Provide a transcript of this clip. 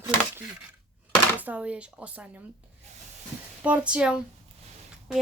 Króliczki zostały jeść ostatnią porcję.